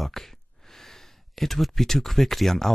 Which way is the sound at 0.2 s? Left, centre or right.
Centre.